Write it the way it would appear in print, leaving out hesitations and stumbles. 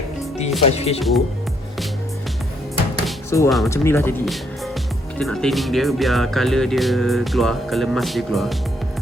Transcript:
T5HO. So macam ni lah jadi. Kita nak tanning dia biar colour dia keluar, colour mask dia keluar.